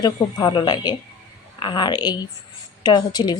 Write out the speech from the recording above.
খুব ভালো লাগে। আর এইটা হচ্ছে।